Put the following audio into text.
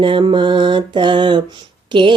ಮಾತ.